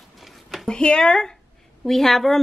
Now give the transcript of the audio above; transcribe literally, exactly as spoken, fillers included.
Here we have our